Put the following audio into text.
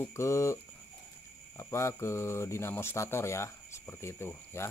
ke dinamo stator ya, seperti itu ya.